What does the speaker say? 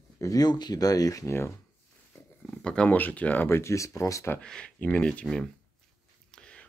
Вилки, да, ихние. Пока можете обойтись просто именно этими.